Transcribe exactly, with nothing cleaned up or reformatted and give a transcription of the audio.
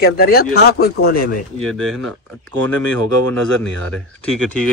के अंदर या था कोई कोने में? ये देखना कोने में ही होगा, वो नजर नहीं आ रहे। ठीक है ठीक है।